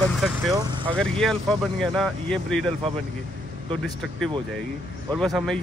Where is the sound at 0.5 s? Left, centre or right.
Centre.